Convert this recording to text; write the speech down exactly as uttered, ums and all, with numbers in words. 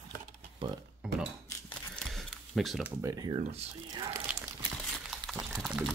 But I'm gonna mix it up a bit here. Let's see. Let's kind of do.